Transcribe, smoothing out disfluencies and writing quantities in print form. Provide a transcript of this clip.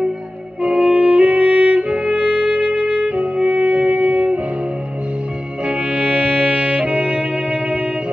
(no speech)